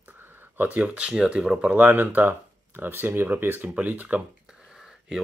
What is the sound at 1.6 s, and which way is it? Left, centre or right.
Speech, right.